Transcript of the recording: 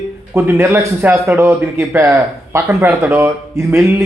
కొద్ది నిర్లక్ష్యం చేస్తాడో, దీనికి పక్కన పెడతాడో, ఇది మెల్లి.